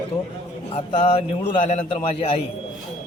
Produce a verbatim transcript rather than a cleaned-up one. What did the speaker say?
तो आता निवडून आल्यानंतर माझी आई.